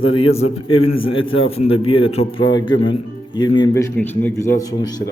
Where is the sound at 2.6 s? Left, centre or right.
Left.